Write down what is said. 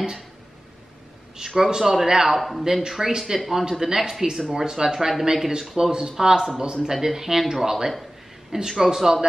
Scroll sawed it out, and then traced it onto the next piece of board, so I tried to make it as close as possible since I did hand draw it, and scroll sawed